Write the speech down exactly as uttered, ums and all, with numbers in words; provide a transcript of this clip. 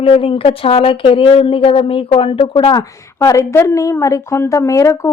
లేదు, ఇంకా చాలా కెరియర్ ఉంది కదా మీకు అంటూ కూడా వారిద్దరిని మరి కొంత మేరకు.